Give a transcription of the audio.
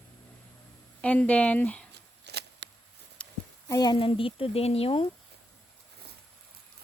And then, ayan, nandito din yung